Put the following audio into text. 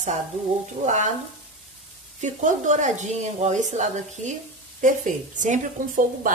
Do outro lado. Ficou douradinha igual esse lado aqui, perfeito. Sempre com fogo baixo.